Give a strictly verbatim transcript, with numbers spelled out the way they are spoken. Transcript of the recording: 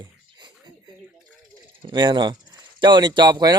แม่นเหรอเจ้านี่จอบข่อยเนาะ.